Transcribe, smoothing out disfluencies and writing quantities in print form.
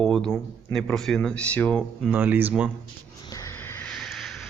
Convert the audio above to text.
Поводу непрофессионализма.